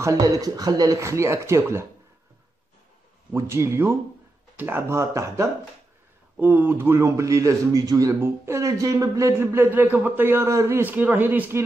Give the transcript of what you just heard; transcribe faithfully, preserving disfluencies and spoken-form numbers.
خلى لك خلى لك خليعك تاكله، وتجي اليوم تلعبها تحضر وتقول لهم باللي لازم يجوا يلعبوا. أنا جاي من بلاد لبلاد، راكب في الطيارة، risquer يروح يريسكي.